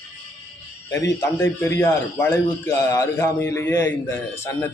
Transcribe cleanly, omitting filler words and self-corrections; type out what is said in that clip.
தந்தை பெரியார் வளைவுக்கு அருகாமையிலேயே இந்த சன்னதி.